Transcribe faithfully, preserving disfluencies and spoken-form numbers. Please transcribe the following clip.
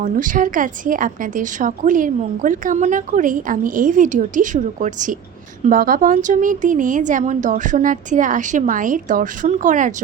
মনসার কাছে আপনাদের সকলের মঙ্গল কামনা করেই আমি এই ভিডিওটি শুরু করছি। বগা পঞ্চমীর দিনে যেমন দর্শনার্থীরা আসে মায়ের দর্শন করার।